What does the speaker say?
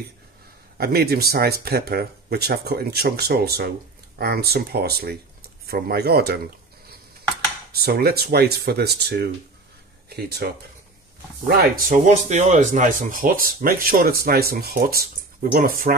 A medium-sized pepper, which I've cut in chunks also, and some parsley from my garden. So let's wait for this to heat up. Right, so once the oil is nice and hot, make sure it's nice and hot. We want to fry.